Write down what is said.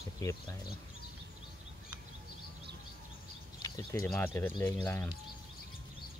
ភាពតែតិចទៀតមកទៅលេងឡាន។